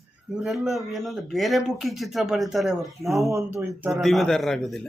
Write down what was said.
ಇವರೆಲ್ಲ ಏನಂದ್ರೆ ಬೇರೆ ಬುಕ್ಕಿಗೆ ಚಿತ್ರ ಬರೀತಾರೆ ಹೊರತು ನಾವು ಒಂದು ಈ ಥರ ಉದ್ದಿಮೆದಾರರಾಗೋದಿಲ್ಲ.